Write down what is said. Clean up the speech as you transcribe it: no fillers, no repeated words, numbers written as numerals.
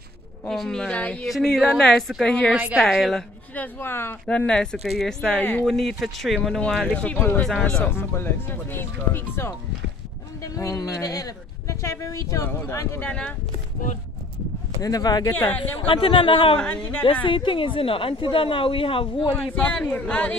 Oh my. She need a nice little hairstyle. She just want that nice little hairstyle. Yeah. You need to trim, you want little clothes and something. Just need to fix up. Them really need the help. Let's try to reach out from Auntie Donna. But they never get her. Auntie Donna have, you see, the thing is, you know, Auntie Donna, we have whole heap of people.